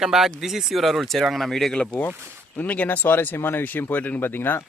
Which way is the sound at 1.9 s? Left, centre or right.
Left.